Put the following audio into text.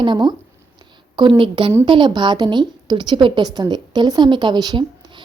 కొన్ని గంటల బాధని తుడిచిపెట్టేస్తుంది. తెలుసా మీకు ఆ విషయం?